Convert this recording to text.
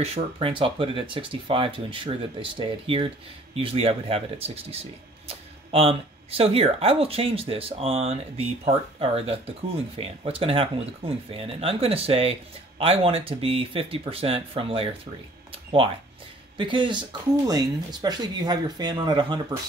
Short prints, I'll put it at 65 to ensure that they stay adhered. Usually I would have it at 60C. So here, I will change this on the part or the cooling fan. What's going to happen with the cooling fan? And I'm going to say I want it to be 50% from layer 3. Why? Because cooling, especially if you have your fan on at 100%,